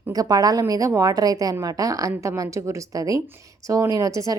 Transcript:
ఇంకా పడాల మీద వాటర్ అయితే అనమాట, అంత మంచు కురుస్తుంది. సో నేను వచ్చేసరికి.